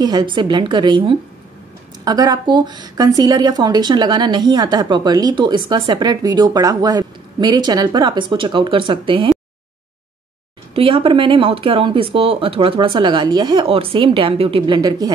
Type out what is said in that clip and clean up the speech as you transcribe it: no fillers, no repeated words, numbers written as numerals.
की हेल्प से ब्लेंड कर रही हूँ। अगर आपको कंसीलर या फाउंडेशन लगाना नहीं आता है प्रॉपरली तो इसका सेपरेट वीडियो पड़ा हुआ है मेरे चैनल पर, आप इसको चेकआउट कर सकते हैं। तो यहाँ पर मैंने माउथ के अराउंड भी इसको थोड़ा थोड़ा सा लगा लिया है और same dam beauty blender की।